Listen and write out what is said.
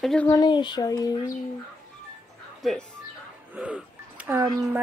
I just wanted to show you this.